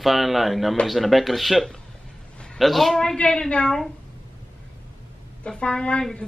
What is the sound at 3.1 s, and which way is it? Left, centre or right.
Speech, left.